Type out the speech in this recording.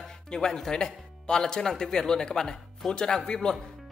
Như các bạn nhìn thấy này, toàn là chức năng tiếng Việt luôn này các bạn này, full chức năng VIP luôn.